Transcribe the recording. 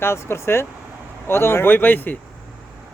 কাজ করছে, ও তখন বই পাইছি।